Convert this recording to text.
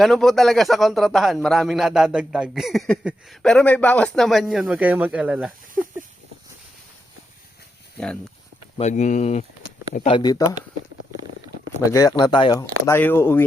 Ganun po talaga sa kontratahan, maraming nadadagdag. Pero may bawas naman yun, huwag kayong mag-alala. Yan. Tawag dito? Magayak na tayo. Tayo uuwi.